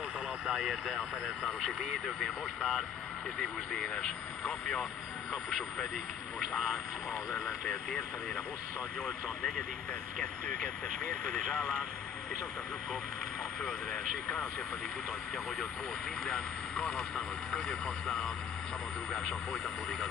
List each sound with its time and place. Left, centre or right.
0.5 s speech: centre
3.3 s speech: centre
6.5 s speech: centre
16.3 s speech: centre